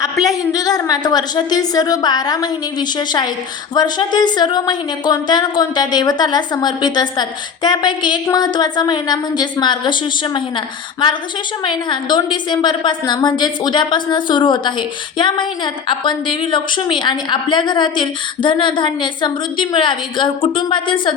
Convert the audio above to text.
आपल्या हिंदू धर्मात वर्षातील सर्व 12 महिने विशेष आहेत. वर्षातील सर्व महिने कोणत्या ना कोणत्या देवताला समर्पित असतात. त्यापैकी एक महत्त्वाचा महिना म्हणजेच मार्गशीर्ष महिना. मार्गशीर्ष महिना हा 2 डिसेंबरपासनं म्हणजेच उद्यापासनं सुरू होत आहे. या महिन्यात आपण देवी लक्ष्मी आणि आपल्या घरातील धनधान्य समृद्धी मिळावी, कुटुंबातील.